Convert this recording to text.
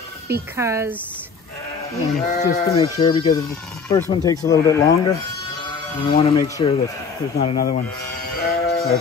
Because And just to make sure, because the first one takes a little bit longer, and you want to make sure that there's not another one.